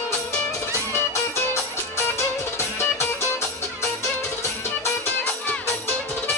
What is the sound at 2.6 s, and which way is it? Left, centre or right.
Music, left.